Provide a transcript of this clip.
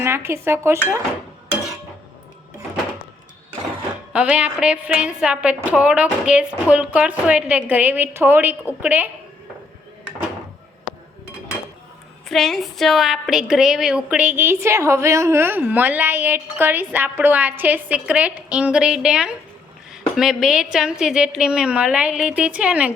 નાખી શકો છો. હવે આપણે ફ્રેન્ડ્સ, આપણે થોડોક ગેસ ફૂલ કરશું એટલે ગ્રેવી થોડીક ઉકળે. ફ્રેન્ડ્સ, જો આપણી ગ્રેવી ઉકળી ગઈ છે. હવે હું મલાઈ એડ કરીશ. આપણું આ છે સિક્રેટ ઇન્ગ્રીડિયન્ટ. મેં 2 ચમચી જેટલી મેં મલાઈ લીધી છે અને.